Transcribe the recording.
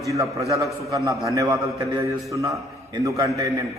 జిల్లా ప్రజలకు సుఖ నా ధన్యవాదాలు తెలియజేస్తున్నా. ఎందుకంటే నేను